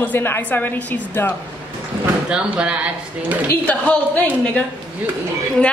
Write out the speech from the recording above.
Was in the ice already. She's dumb. I'm dumb, but I actually knew. Eat the whole thing, nigga. You eat it.